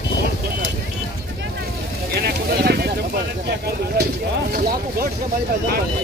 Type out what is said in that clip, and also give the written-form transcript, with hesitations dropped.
એને ખબર.